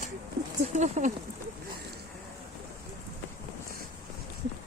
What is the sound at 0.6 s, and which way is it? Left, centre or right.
Speech, right.